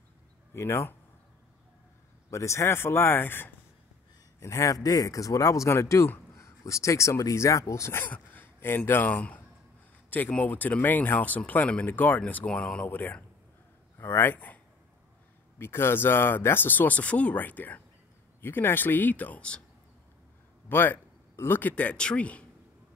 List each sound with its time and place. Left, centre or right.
0.6 s speech: left
2.3 s speech: left
4.4 s speech: left
8.1 s speech: left
15.6 s speech: left
20.6 s speech: left